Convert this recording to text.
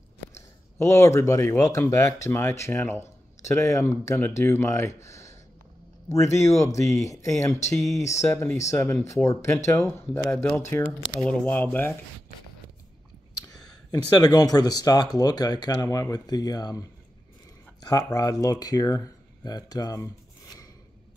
Hello everybody, welcome back to my channel. Today I'm going to do my review of the AMT 77 Ford Pinto that I built here a little while back. Instead of going for the stock look, I kind of went with the hot rod look here that